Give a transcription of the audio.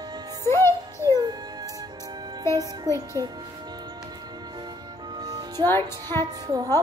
Thank you, said Squeaky. George had to hop.